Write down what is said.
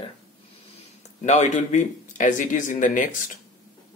Now it will be as it is in the next.